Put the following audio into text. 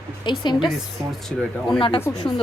এই সেমটা রেসপন্স ছিল এটা, অনেক response। ওড়নাটা খুব সুন্দর।